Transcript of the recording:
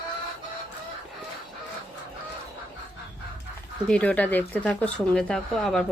ভিডিওটা দেখতে থাকো, সঙ্গে থাকো। আবার।